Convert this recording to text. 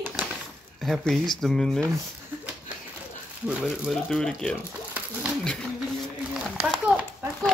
Happy Easter, Min Min. Let it do it again. Back up, back up.